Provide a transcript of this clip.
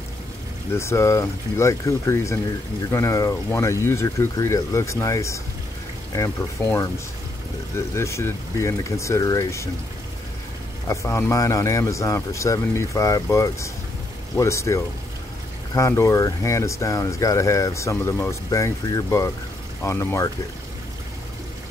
This, if you like kukris and you're gonna want a user kukri that looks nice and performs, this should be into consideration. I found mine on Amazon for 75 bucks. What a steal. Condor, hands down, has got to have some of the most bang for your buck on the market.